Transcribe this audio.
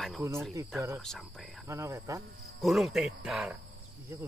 Gunung Tidar. Sampean. Kana wetan. Gunung Tidar. Iya.